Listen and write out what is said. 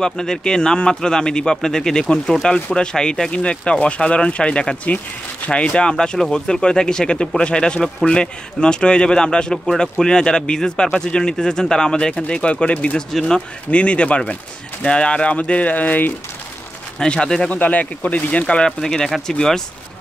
আপনাদেরকে নামমাত্র দামে দিব আপনাদেরকে। দেখুন টোটাল পুরো শাড়িটা কিন্তু একটা অসাধারণ শাড়ি দেখাচ্ছি। শাড়িটা আমরা আসলে হোলসেল করে থাকি, সেক্ষেত্রে পুরো শাড়িটা আসলে খুললে নষ্ট হয়ে যাবে, আমরা আসলে পুরোটা খুলি না। যারা বিজনেস পারপাসের জন্য নিতে চাচ্ছেন তারা আমাদের এখান থেকে ক্রয় করে বিজনেসের জন্য নিয়ে নিতে পারবেন। আর আমাদের এই সাথে থাকুন, তাহলে এক এক করে ডিজাইন কালার আপনাদেরকে দেখাচ্ছি ভিউয়ার্স।